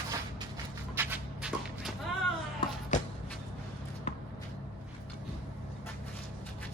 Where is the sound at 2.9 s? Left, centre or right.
Left.